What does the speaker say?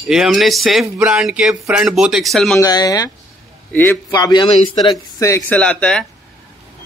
ये हमने safe brand के front both axle मंगाए हैं। ये फाबिया में इस तरह से एक्सल आता है।